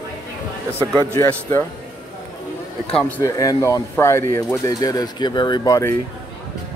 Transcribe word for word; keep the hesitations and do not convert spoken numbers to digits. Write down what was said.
It's a good gesture. It comes to the end on Friday, and what they did is give everybody